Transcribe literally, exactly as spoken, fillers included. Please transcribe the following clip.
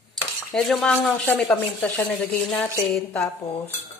Medyo maanghang siya, may paminta siya nilagay natin. Tapos,